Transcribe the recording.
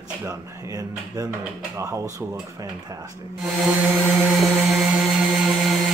It's done, and then the house will look fantastic.